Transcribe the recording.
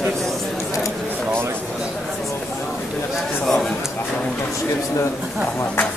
Xush kelibsizlar. Rahmat.